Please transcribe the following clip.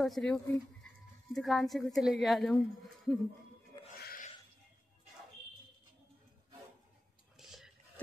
सोच रही हूँ कि दुकान से कुछ लेके आ जाऊँ।